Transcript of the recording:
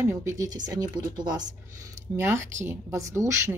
Убедитесь, они будут у вас мягкие, воздушные.